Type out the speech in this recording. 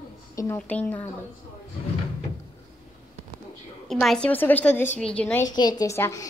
E não tem nada. E mais, se você gostou desse vídeo, não esqueça de deixar.